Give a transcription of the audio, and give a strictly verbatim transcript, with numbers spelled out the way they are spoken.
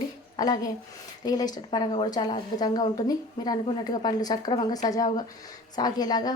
అలాగే real estate పరంగా కూడా చాలా అద్భుతంగా ఉంటుంది. మీరు అనుకున్నట్టుగా పనులు సక్రమంగా సజావుగా సాగేలాగా.